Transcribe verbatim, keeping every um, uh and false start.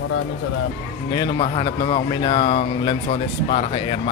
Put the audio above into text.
Maraming salamat. Ngayon, humahanap naman kami ng lansones para kay Erma.